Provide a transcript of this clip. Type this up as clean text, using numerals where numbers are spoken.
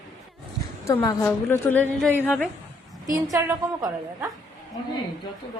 তো মা ঘরগুলো তুলে নিল এইভাবে। 3-4 রকমও করা যায় না? অনেক যত।